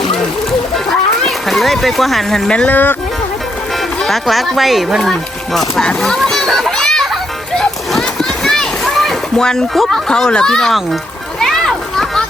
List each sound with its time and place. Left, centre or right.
1.2 s speech: centre
2.6 s speech: left
4.0 s speech: centre
5.5 s speech: centre
6.2 s children playing: centre
7.5 s a sound: centre
10.1 s speech: centre
11.3 s a sound: centre